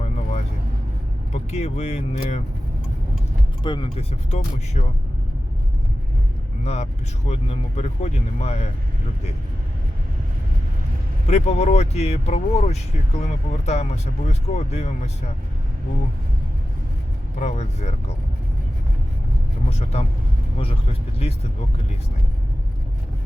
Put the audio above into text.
На увазі, поки ви не впевнитеся в тому, що на пішохідному переході немає людей. При повороті праворуч, коли ми повертаємося, обов'язково дивимося у праве дзеркало, тому що там може хтось підлізти двоколісний.